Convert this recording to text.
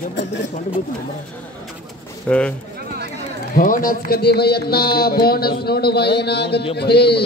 Bonus ಕದಿವ ಯತ್ನ, bonus ನೋಡುವ ಏನಾಗುತ್ತೆ.